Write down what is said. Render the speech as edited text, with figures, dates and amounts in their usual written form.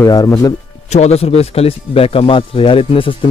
यार मतलब 1400 रुपये खाली बैग का मात्र यार, इतने सस्ते।